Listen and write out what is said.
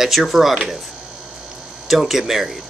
That's your prerogative. Don't get married.